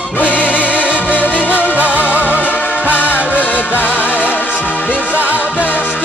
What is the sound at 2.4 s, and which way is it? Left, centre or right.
Music, left.